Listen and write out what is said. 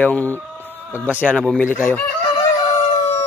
Yung pagbasya na bumili kayo.